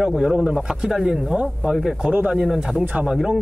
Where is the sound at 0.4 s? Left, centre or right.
Right.